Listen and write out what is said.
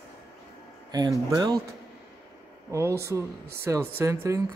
And belt also self-centering.